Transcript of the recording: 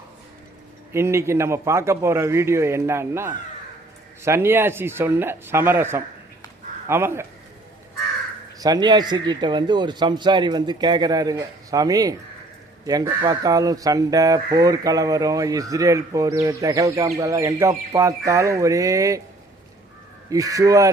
இன்னைக்கு நம்ம பார்க்க போகிற வீடியோ என்னன்னா, சன்னியாசி சொன்ன சமரசம். ஆமாங்க, சன்னியாசி கிட்ட வந்து ஒரு சம்சாரி வந்து கேட்குறாருங்க, சாமி எங்கே பார்த்தாலும் சண்டை, போர் கலவரம், இஸ்ரேல் போர், தெஹல்காம் கலவரம், எங்கே பார்த்தாலும் ஒரே இஷ்யூவாக.